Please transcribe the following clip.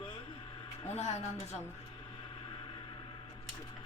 Onu Hernandez alır.